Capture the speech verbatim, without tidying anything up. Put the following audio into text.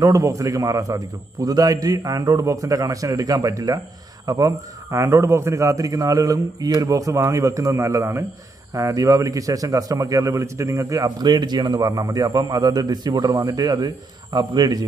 Android ബോക്സിലേക്ക് മാറാൻ സാധിക്കും. പുതുതായിട്ട് ആൻഡ്രോയിഡ് ബോക്സിന്റെ കണക്ഷൻ എടുക്കാൻ പറ്റില്ല. അപ്പം ആൻഡ്രോയിഡ് ബോക്സിന് കാത്തിരിക്കുന്ന ആളുകളും ഈ ഒരു ബോക്സ് വാങ്ങി വെക്കുന്നത് നല്ലതാണ്. ദീപാവലിക്ക് ശേഷം കസ്റ്റമർ കെയറിൽ വിളിച്ചിട്ട് നിങ്ങൾക്ക് അപ്ഗ്രേഡ് ചെയ്യണമെന്ന് പറഞ്ഞാൽ മതി. അപ്പം അതത് ഡിസ്ട്രിബ്യൂട്ടർ വന്നിട്ട് അത് അപ്ഗ്രേഡ് ചെയ്യും.